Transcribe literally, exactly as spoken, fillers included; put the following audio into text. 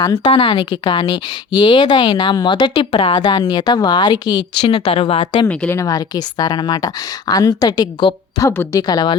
సంతానానికి కానీ ఏదైనా మొదటి ప్రాధాన్యత వారికి ఇచ్చిన తరువాతే మిగిలిన వారికి ఇస్తారనమాట. అంతటి గొప్ప బుద్ధి కలవాళ్ళు.